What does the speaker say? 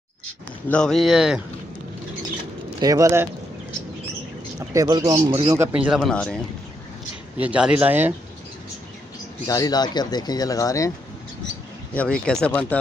लो भाई ये टेबल है, अब टेबल को हम मुर्गियों का पिंजरा बना रहे हैं। ये जाली लाए हैं, जाली ला के अब देखें ये लगा रहे हैं। ये अभी कैसे बनता है।